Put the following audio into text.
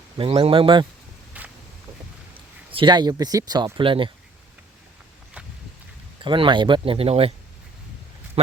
เบิ่ง เบิ่ง เบิ่ง เบิ่ง สิได้อยู่เป็น 10 สอบพู้นเลยนี่ คันมันไหม้เบิดนี่พี่น้องเอ้ย